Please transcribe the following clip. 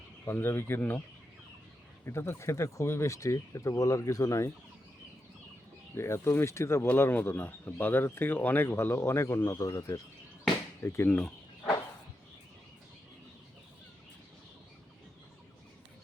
পাঞ্জাবি কিন্ন, এটা তো খেতে খুবই মিষ্টি, এ তো বলার কিছু নাই যে এত মিষ্টি তো বলার মতো না। বাজারের থেকে অনেক ভালো, অনেক উন্নত জাতের এই কিন্ন।